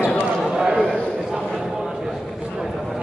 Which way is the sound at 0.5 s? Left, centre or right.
Right.